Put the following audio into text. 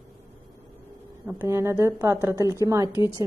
അപ്പം ഞാനത് പാത്രത്തിലേക്ക് മാറ്റി വെച്ചിട്ടുണ്ട്.